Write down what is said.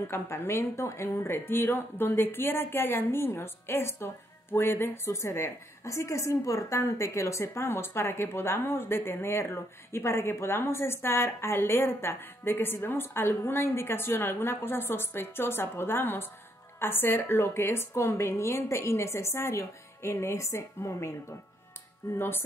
Un campamento, en un retiro, donde quiera que haya niños, esto puede suceder. Así que es importante que lo sepamos para que podamos detenerlo y para que podamos estar alerta de que si vemos alguna indicación, alguna cosa sospechosa, podamos hacer lo que es conveniente y necesario en ese momento. No.